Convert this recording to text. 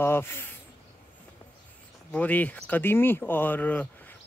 बहुत ही कदीमी और।